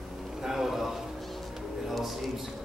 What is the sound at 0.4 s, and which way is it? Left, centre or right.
Music, centre.